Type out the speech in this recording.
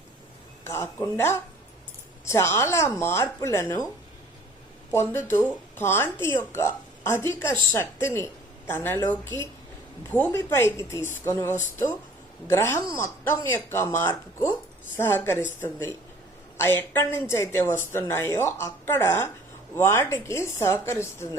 కాకుండా చాలా మార్పులను పొందుతూ కాంతి యొక్క అధిక శక్తిని తనలోకి, భూమిపైకి తీసుకొని వస్తూ గ్రహం మొత్తం యొక్క మార్పుకు సహకరిస్తుంది. ఆ ఎక్కడి నుంచి అయితే వస్తున్నాయో అక్కడ వాటికి సహకరిస్తుంది.